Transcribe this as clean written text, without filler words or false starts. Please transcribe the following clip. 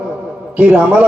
की रामाला.